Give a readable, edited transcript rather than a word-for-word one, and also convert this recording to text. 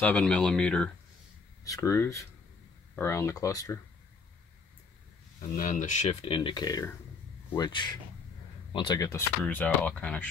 7mm screws around the cluster, and then the shift indicator, which once I get the screws out, I'll kind of